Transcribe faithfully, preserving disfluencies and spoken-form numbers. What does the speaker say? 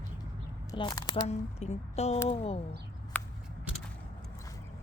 ผลัดฟันสิงโต